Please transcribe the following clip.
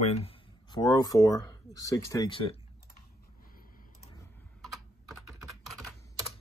Win. 404. 6 takes it.